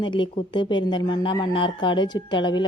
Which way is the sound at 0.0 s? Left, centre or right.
Centre.